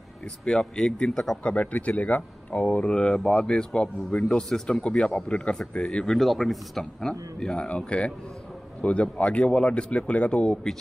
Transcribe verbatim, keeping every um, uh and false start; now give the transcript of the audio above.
इस पर आप एक दिन तक आपका बैटरी चलेगा और बाद में इसको आप विंडोज सिस्टम को भी आप अपग्रेड कर सकते हैं, Windows operating system है ना, या ओके। तो जब आगे वाला डिस्प्ले खुलेगा तो वो पीछे।